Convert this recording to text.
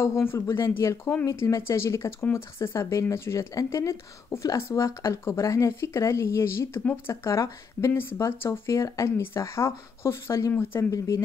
في البلدان ديالكم مثل المتاجر اللي كتكون متخصصة بين منتوجات الإنترنت وفي الأسواق الكبرى. هنا فكرة اللي هي جد مبتكره بالنسبة لتوفير المساحة، خصوصا اللي مهتم بالبناء.